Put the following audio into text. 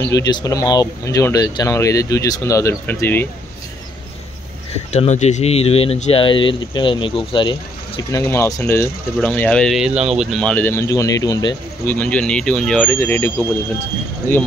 Juice చేసుకుంటే మా మంచిగా ఉంటుంది. చాలా వరకు అయితే జ్యూస్ చేసుకుని తాగుతారు ఫ్రెండ్స్. ఇవి టన్ను వచ్చేసి 20 నుంచి 55,000 చెప్పాను కదా మీకు ఒకసారి. చెప్పినాక మన అవసరం లేదు చెప్పడం. 55,000 దాకా పోతుంది మాల్ అయితే. మంచిగా నీట్గా ఉంటే, ఇవి మంచిగా నీట్గా ఉంది కాబట్టి రేట్ ఎక్కువ పోతుంది ఫ్రెండ్స్. అందుకే.